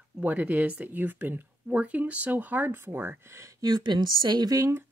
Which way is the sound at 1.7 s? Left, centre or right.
Right.